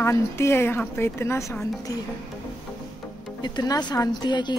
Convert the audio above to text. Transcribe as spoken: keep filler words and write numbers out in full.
शांति है यहाँ पे, इतना शांति है, इतना शांति है कि।